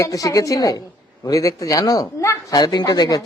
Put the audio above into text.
দেখতে শিখেছিলে? ঘড়ি দেখতে জানো? না। 3:30 দেখেছো।